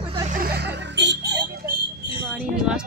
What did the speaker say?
वाणी निवास।